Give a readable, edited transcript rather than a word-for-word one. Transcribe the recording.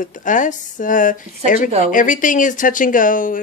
With us, everything is touch and go.